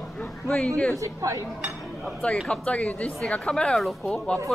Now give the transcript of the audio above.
왜 이게 갑자기 유진 씨가 카메라를 놓고 와플.